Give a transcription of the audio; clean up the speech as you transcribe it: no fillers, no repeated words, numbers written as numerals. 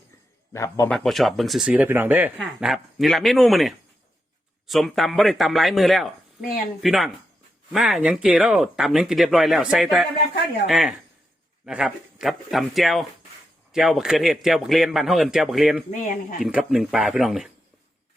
นะครับบ่มักบ่ชอบเบิ่งซื่อๆได้อพี่น้องเด้อ ค่ะ นะครับนี่ละเมนูมื้อนี่ สมตำบ่ได้ตำหลายมือแล้ว แมน พี่น้อง มาหยังเจแล้วตำหยังกินเรียบร้อยแล้วใส่แต่ แบบข้าวเดียว แอบนะครับกับตำแจวแจวบักเขือเทศแจวบักเลนบ้านเฮาเอิ้นแจวบักเลน แมนค่ะ กินกับหนึ่งปลาพี่น้องนี่